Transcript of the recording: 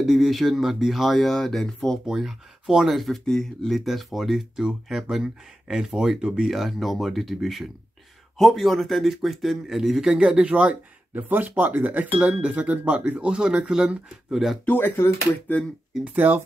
Deviation must be higher than 450 liters for this to happen and for it to be a normal distribution. Hope you understand this question, and if you can get this right, the first part is excellent, the second part is also an excellent. So there are two excellent questions itself.